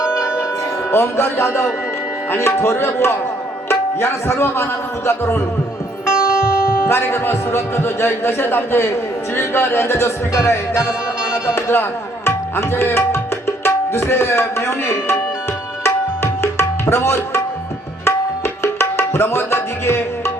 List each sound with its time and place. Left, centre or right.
0.0 s music: centre
0.9 s a man's voice: left
6.1 s music: centre
6.8 s a man's voice: left
13.7 s tabla: left